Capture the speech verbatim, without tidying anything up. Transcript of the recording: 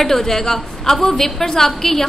हो जाएगा। अब वो वेपर्स आपके यहाँ।